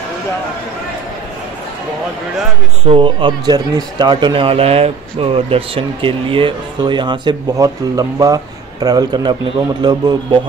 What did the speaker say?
बहुत भीड़ है। सो अब जर्नी स्टार्ट होने वाला है दर्शन के लिए। सो यहाँ से बहुत लंबा ट्रैवल करना अपने को, मतलब बहुत।